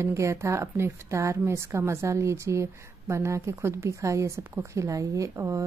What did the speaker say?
गया था। अपने इफ्तार में इसका मज़ा लीजिए, बना के खुद भी खाइए, सबको खिलाइए। और।